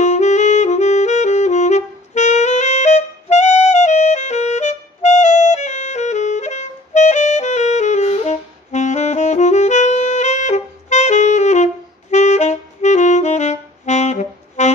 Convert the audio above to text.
(no speech)